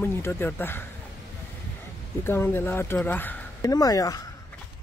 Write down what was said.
མོ་གཉིས་འགྲོ་དེར་ད། འདི་སྒང་དེ་ལ་འགྲོ་ར། དེ་ནི་མ་ཡ།